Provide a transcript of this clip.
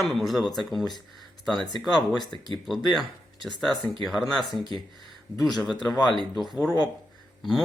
Можливо, це комусь стане цікаво. Ось такі плоди, чистесенькі, гарнесенькі, дуже витривалі до хвороб.